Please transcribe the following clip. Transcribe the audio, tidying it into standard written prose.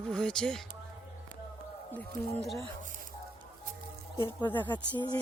হয়েছে দেখুন বন্ধুরা। এরপর দেখাচ্ছি যে।